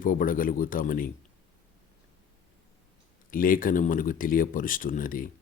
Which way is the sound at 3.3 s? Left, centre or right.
Left.